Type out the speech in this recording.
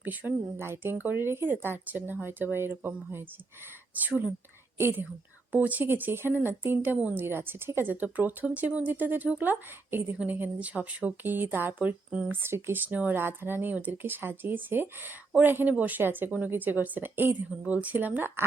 ভীষণ লাইটিং করে রেখেছে, তার জন্য হয়তো বা এরকম হয়েছে। চলুন, এই দেখুন পৌঁছে গেছি। এখানে না তিনটা মন্দির আছে, ঠিক আছে? তো প্রথম যে মন্দিরটাতে ঢুকলাম, এই দেখুন এখানে যে সব সখী, তারপর শ্রীকৃষ্ণ রাধারানী ওদেরকে সাজিয়েছে। ওরা এখানে বসে আছে, কোনো কিছু করছে না। এই দেখুন বলছিলাম না।